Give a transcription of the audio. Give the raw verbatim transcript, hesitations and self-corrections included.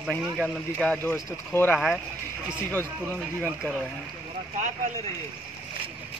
बहिनी का नदी का जो अस्तित्व खो रहा है, इसी को पुनर्जीवित कर रहे हैं।